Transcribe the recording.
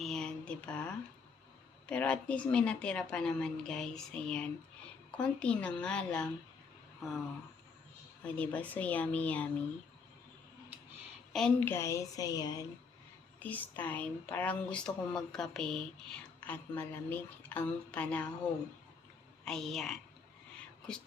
Ayan, 'di ba? Pero at least may natira pa naman, guys. Ayan. Konti na nga lang. Oh. Oh, diba? So yummy, yummy. And guys, ayan. This time, parang gusto kong magkape at malamig ang panahon. Ayan. Gusto